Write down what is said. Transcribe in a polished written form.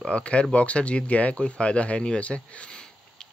खैर बॉक्सर जीत गया है, कोई फ़ायदा है नहीं वैसे।